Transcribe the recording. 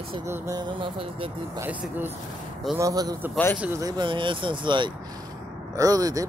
Bicycles, man. Them motherfuckers got these bicycles. Those motherfuckers with the bicycles, they been here since like early. They